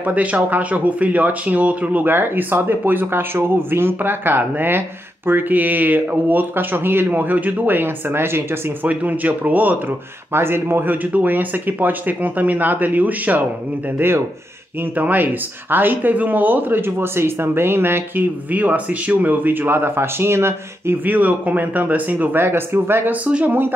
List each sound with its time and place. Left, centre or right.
0.0 s speech: right
8.8 s speech: right
13.9 s speech: right
18.5 s speech: right
21.0 s speech: right
23.2 s speech: right